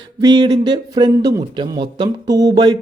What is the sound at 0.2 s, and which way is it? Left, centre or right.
A man's voice, centre.